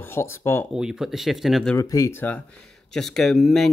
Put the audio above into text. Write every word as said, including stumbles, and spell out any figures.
Hotspot, or you put the shift in of the repeater, just go menu.